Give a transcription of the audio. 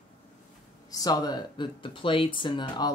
Saw the plates and all